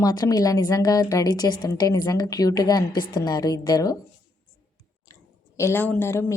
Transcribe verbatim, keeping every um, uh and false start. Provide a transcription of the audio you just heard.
మాత్రం ఇలా నిజంగా రెడీ చేస్తుంటే నిజంగా క్యూట్గా అనిపిస్తున్నారు ఇద్దరు. ఎలా ఉన్నారో.